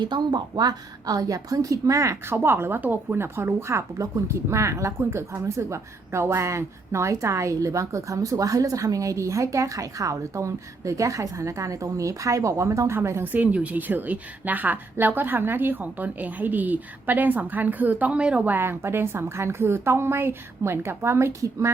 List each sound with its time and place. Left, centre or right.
0.6 s a woman's voice: right
2.2 s speech: right
3.3 s a woman's voice: right
4.4 s a woman's voice: right
13.2 s a woman's voice: right
18.4 s a woman's voice: right